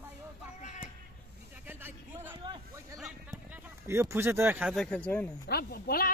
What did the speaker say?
यो फुसे त खाता खेल्छ हैन।